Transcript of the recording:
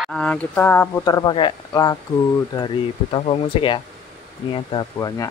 Kita putar pakai lagu dari Butafo Musik ya. Ini ada banyak.